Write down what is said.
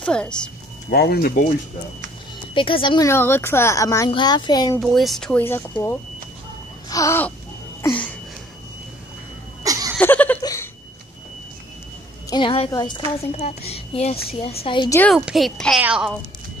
First. Why are we in the boys stuff? Because I'm going to look for a Minecraft and boys' toys are cool. And I like race cars and crap. Yes, yes, I do, PayPal.